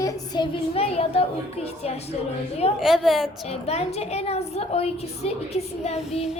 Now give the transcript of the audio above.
Sevilme ya da uyku ihtiyaçları oluyor. Evet. Bence en azı o ikisi, ikisinden birini.